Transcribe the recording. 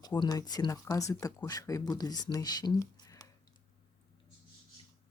Виконують ці накази, також хай будуть знищені.